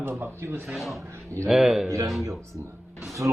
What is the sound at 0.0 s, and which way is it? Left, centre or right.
Speech, right.